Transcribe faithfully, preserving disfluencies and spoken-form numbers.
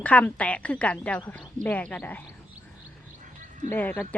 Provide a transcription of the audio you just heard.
คำแตกคือกันจ้ะแบก็ได้ แบก็จะ